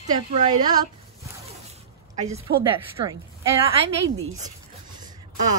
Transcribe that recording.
Step right up. I just pulled that string, and I made these.